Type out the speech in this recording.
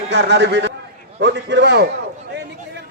करणारे हो निखिल भाऊ.